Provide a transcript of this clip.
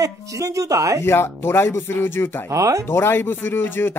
自然渋滞？いや、ドライブスルー渋滞。はい？ドライブスルー渋滞。